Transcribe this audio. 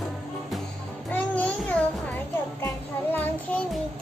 วันนี้หนูขอจบการทดลองแค่นี้